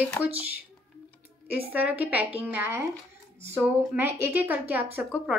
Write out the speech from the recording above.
कुछ इस तरह की पैकिंग में आया है। सो मैं एक एक करके आप सबको प्रोडक्ट।